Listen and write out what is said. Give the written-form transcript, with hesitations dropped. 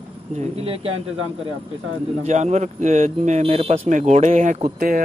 जी। उनके लिए क्या इंतजाम करें आप, कैसा इंतजाम? जानवर में मेरे पास में घोड़े हैं, कुत्ते हैं।